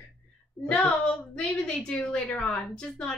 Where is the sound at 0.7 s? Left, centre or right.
Centre.